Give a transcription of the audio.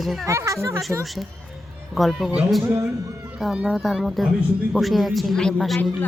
খাচ্ছে, বসে বসে গল্প করছে। তো আমরাও তার মধ্যে বসে আছি এখানে পাশে।